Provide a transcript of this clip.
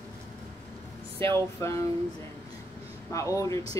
Cell phones, and my older two.